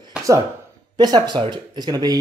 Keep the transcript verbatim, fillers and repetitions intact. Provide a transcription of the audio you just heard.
So, this episode is gonna be